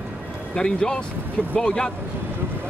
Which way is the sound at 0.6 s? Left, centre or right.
Centre.